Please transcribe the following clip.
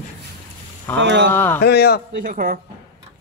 看到没有？看到没有？那小口。